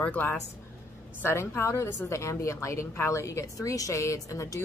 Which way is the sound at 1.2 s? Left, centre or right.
Left.